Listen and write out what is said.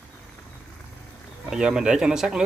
Bây giờ mình để cho nó sắc nước.